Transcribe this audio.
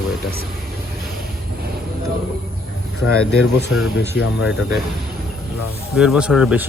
Wait আছে। তো প্রায় 1.5 বছরের বেশি আমরা এটাতে, 1.5 বছরের বেশি।